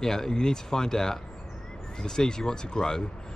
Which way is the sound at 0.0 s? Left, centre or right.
Centre.